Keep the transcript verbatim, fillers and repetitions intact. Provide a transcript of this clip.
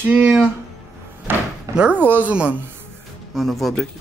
Nervoso, mano. Mano, eu vou abrir aqui.